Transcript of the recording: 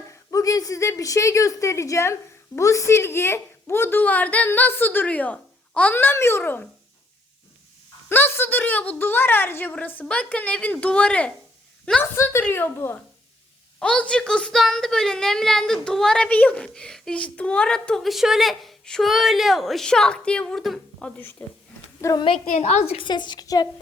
Bugün size bir şey göstereceğim. Bu silgi bu duvarda nasıl duruyor? Anlamıyorum. Nasıl duruyor bu duvar ayrıca burası? Bakın evin duvarı. Nasıl duruyor bu? Azıcık ıslandı böyle, nemlendi, duvara bir duvara şöyle şöyle şak diye vurdum. Aa, düştü. Durun bekleyin, azıcık ses çıkacak.